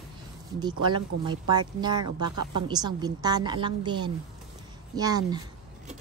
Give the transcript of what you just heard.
Hindi ko alam kung may partner o baka pang isang bintana lang din. Yan.